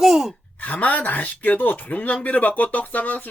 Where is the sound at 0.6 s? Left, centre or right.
Left.